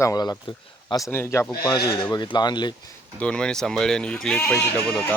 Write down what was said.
सांभाळावं लागतं. असं नाही की आपण कोणाचा व्हिडिओ बघितला, आणले, 2 महिने सांभाळले आणि विकले, पैसे डबल होतात.